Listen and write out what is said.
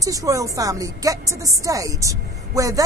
British royal family get to the stage where they